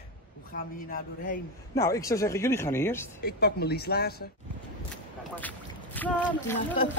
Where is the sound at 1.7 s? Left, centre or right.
Centre.